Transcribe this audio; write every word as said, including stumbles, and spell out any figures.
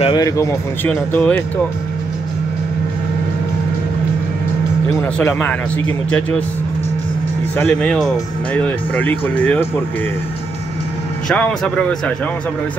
A ver cómo funciona todo esto. Tengo una sola mano, así que muchachos, si sale medio, medio desprolijo el video es porque ya vamos a progresar, ya vamos a progresar.